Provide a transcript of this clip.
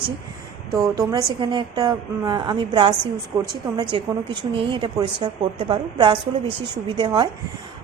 তো তোমরা সেখানে একটা, আমি ব্রাশ ইউজ করছি, তোমরা যে কোনো কিছু নিয়েই এটা পরিষ্কার করতে পারো। ব্রাশ হলে বেশি সুবিধে হয়।